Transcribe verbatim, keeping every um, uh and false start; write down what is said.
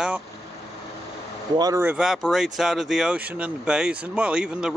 Out. Water evaporates out of the ocean and the bays, and well, even the